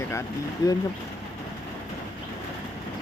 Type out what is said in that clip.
ยากาศดีเกินครับ